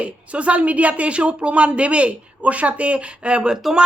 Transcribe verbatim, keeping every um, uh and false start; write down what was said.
Social মিডিয়াতে এসে ও প্রমাণ দেবে ওর সাথে তোমার।